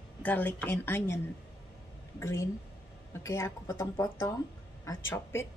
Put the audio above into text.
Garlic and onion green. Oke, aku potong-potong. I chop it.